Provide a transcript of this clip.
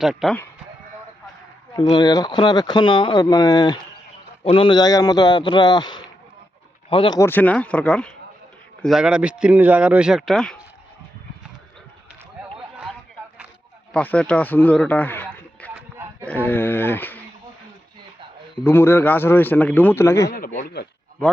একটা কিন্তু রক্ষণাবেক্ষণ মানে অন্য অন্য জায়গার মতো এতটা হয়তো করছে না সরকার। জায়গাটা বিস্তীর্ণ জায়গা রয়েছে একটা, পাশে একটা সুন্দর একটা ডুমুরের গাছ রয়েছে, নাকি ডুমুর তো নাকি?